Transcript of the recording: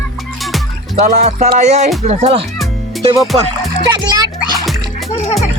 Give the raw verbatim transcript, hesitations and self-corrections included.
चला चला, या इकडे चला. ते बाप्पा. चांगलं वाटतंय.